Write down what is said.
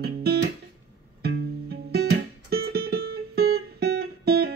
(no speech)